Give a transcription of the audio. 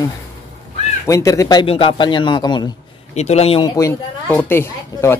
0.35 yung kapal niyan mga kamuli. Ito lang yung 0.40. Ito at